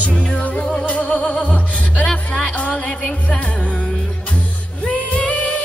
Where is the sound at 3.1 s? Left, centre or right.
Left.